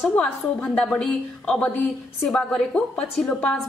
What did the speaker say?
वा सो भन्दा बढी अवधि सेवा गरेको, पछिल्लो 5।